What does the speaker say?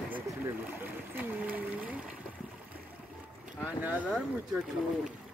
Sí le gusta, ¿no? Sí. A nadar, muchacho.